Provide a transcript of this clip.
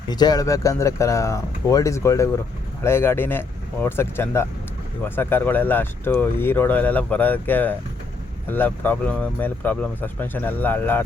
ನಿಜ ಹೇಳ್ಬೇಕಂದ್ರೆ old is ಗೋಲ್ಡೇ ಗುರು. ಹಳೆ ಗಾಡಿನೇ ಓಡ್ಸೋಕ್ಕೆ ಚೆಂದ. ಈ ಹೊಸ ಕಾರ್ಗಳೆಲ್ಲ ಅಷ್ಟು ಈ ರೋಡಲ್ಲೆಲ್ಲ ಬರೋಕ್ಕೆ ಎಲ್ಲ ಪ್ರಾಬ್ಲಮ್ ಮೇಲೆ ಪ್ರಾಬ್ಲಮ್, ಸಸ್ಪೆನ್ಷನ್ ಎಲ್ಲ.